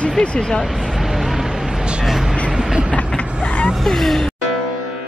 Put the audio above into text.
This is.